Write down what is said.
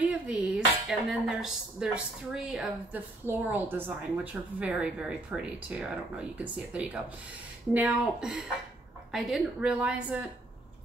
Of these, and then there's three of the floral design, which are very, very pretty too. I don't know, you can see it. There you go. Now, I didn't realize it.